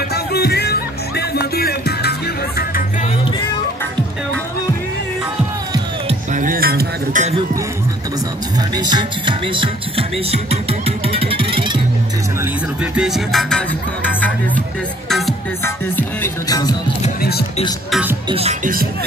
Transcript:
Tá fluindo, levando levadas que você nunca ouviu. Evoluiu. Vai brisa, vai, quer ver o piso? Tamo só te faz mexer, te faz mexer, te faz mexer. Seja na lisa no PPG, pode começar desse, desse, desse, desse, desse. Então tamo só te faz mexer, mexer, mexer, mexer.